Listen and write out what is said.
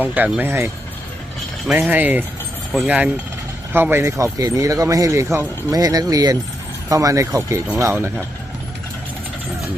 ป้องกันไม่ให้ คนงานเข้าไปในขอบเขตนี้ แล้วก็ไม่ให้นักเรียนเข้ามาในขอบเขตของเรานะครับ